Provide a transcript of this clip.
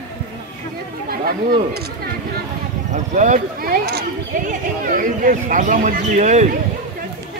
बाबू हर्षद, এই যে সাদা मछली है।